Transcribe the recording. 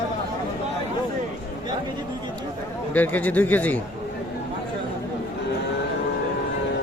1.5 KG 2 KG.